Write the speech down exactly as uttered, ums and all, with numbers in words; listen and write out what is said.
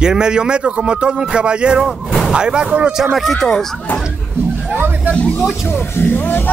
Y el medio metro, como todo un caballero, ahí va con los chamaquitos. Se va a aventar Pinocho.